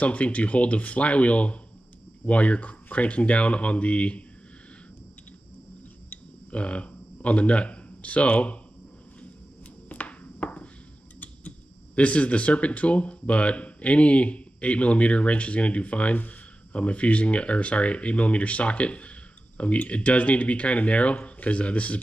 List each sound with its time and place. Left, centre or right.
0.0 s speech: left
6.5 s speech: left
9.8 s a sound: left
11.1 s speech: left